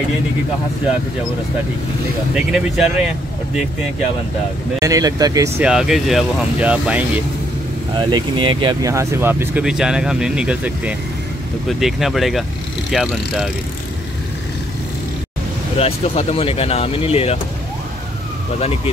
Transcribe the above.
Idea नहीं कि कहाँ से जाकर जो है वो रास्ता ठीक निकलेगा, लेकिन अभी चल रहे हैं और देखते हैं क्या बनता है आगे। मुझे नहीं लगता कि इससे आगे जो है वो हम जा पाएंगे, लेकिन यह है कि अब यहाँ से वापस को भी अचानक हम नहीं निकल सकते हैं, तो कुछ देखना पड़ेगा कि क्या बनता है आगे। रश तो ख़त्म होने का नाम ही नहीं ले रहा, पता नहीं।